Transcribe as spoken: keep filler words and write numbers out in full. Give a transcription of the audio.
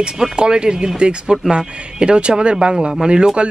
Export কোয়ালিটির, কিন্তু export না, এটা হচ্ছে আমাদের বাংলা, মানে লোকাল।